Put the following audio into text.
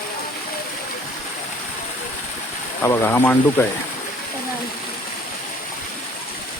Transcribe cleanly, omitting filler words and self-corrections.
हा बघा, हा मांडूक आहे.